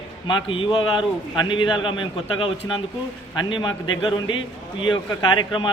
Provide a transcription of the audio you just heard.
మాకు ఈవో గారు అన్ని విధాలుగా మేము కొత్తగా వచ్చినందుకు అన్నీ మాకు దగ్గరుండి ఈ యొక్క కార్యక్రమాలు.